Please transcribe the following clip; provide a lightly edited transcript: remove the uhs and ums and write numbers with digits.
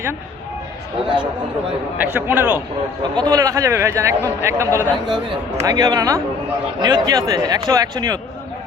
115। কত বলে রাখা যাবে ভাইজান? একদম একদম বলে দেন। ভাঙ্গি হবে না? না, নিয়ত কি আছে? 100 100 নিয়ত।